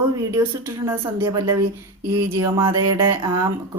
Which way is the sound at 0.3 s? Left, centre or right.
Centre.